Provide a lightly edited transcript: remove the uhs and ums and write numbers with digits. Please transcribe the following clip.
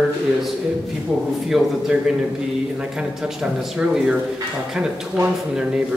Is people who feel that they're going to be, and I kind of touched on this earlier, kind of torn from their neighborhood.